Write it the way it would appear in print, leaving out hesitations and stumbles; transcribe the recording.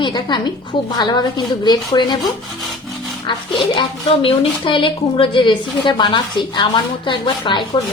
এটাকে আমি খুব ভালোভাবে কিন্তু গ্রেট করে নেব। আজকে একদম ইউনিক স্টাইলে কুমড়োর যে রেসিপিটা বানাচ্ছি, আমার মতো একবার ট্রাই করবেন।